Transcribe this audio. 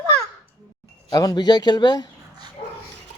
এখন বিজয় খেলবে।